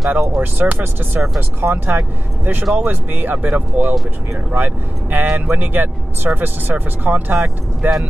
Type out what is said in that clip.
Metal or surface to surface contact, there should always be a bit of oil between it, right? And when you get surface to surface contact, then